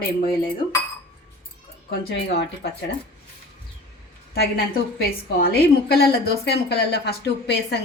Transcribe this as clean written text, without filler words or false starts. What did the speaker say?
ఏం పోయలేదు, కొంచెమే కాబట్టి పచ్చడి. తగినంత ఉప్పు వేసుకోవాలి. ముక్కలల్లో, దోసకాయ ముక్కలల్లో ఫస్ట్ ఉప్పు వేసాం.